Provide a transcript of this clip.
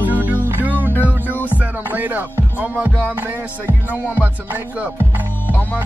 Do, do, do, do, do, said I'm laid up. Oh my God, man, so you know I'm about to make up. Oh my.